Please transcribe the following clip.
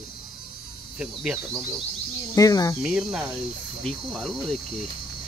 Se me olvida tu nombre. Mirna. Mirna dijo algo de que.